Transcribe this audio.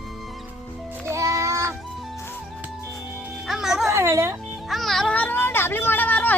લ્યા. આ મારો હારો ડાબલી મોડા વાળો.